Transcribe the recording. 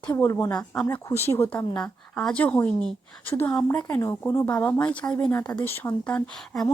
বলবো না, আমরা খুশি হতাম না, আজও হইনি। শুধু আমরা কেন, কোনো বাবা মাই চাইবে না তাদের সন্তান এমন।